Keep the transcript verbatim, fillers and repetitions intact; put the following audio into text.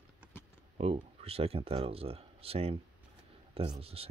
Oh, for a second that was the same. That was the same.